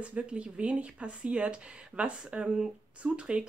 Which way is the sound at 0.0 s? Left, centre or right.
Right.